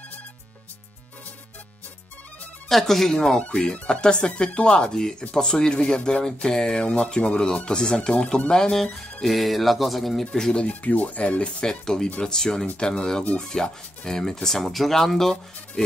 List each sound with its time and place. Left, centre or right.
2.7 s speech: centre
3.7 s speech: centre
4.3 s speech: left
9.2 s speech: centre
10.2 s speech: centre
10.6 s speech: left; by 15.8 s centre